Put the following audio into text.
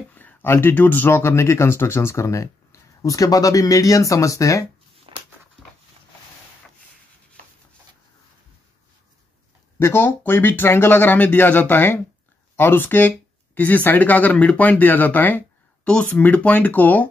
Altitudes draw करने के constructions करने हैं। उसके बाद अभी मीडियन समझते हैं। देखो, कोई भी ट्रायंगल अगर हमें दिया जाता है और उसके किसी साइड का अगर मिड पॉइंट दिया जाता है तो उस मिड पॉइंट को